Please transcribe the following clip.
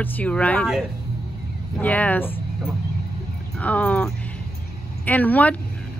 You, right? Yes. Yes. Come on. Oh, and what?